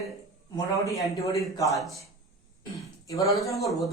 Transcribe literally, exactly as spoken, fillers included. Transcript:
মোটামুটি অ্যান্টিবডির কাজ। এবার আলোচনা করব।